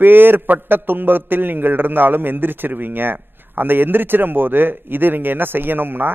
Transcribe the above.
எப்பேற்பட்ட துன்பத்தில் நீங்கள் இருந்தாலும் எந்திரிச்சிருவீங்க. அந்த எந்திரிச்சிடும் போது இது நீங்கள் என்ன செய்யணும்னா,